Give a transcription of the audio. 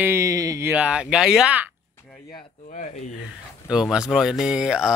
Gila, gaya. Gaya tuh, Tuh Mas Bro, ini.